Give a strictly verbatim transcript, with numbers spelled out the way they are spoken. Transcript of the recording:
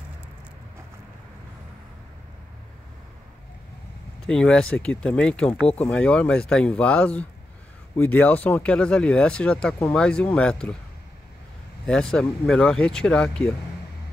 Tenho essa aqui também, que é um pouco maior, mas está em vaso. O ideal são aquelas ali. Essa já está com mais de um metro. Essa é melhor retirar aqui, ó.